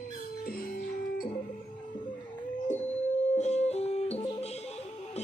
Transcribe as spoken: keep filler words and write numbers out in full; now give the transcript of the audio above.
(no speech)